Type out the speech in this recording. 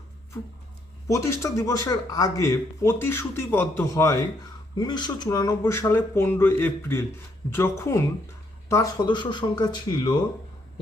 প্রতিষ্ঠা দিবসের আগে প্রতিশ্রুতিবদ্ধ হয় 1994 সালে 15 এপ্রিল, যখন তার সদস্য সংখ্যা ছিল।